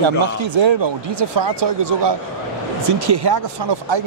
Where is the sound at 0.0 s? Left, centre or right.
Right.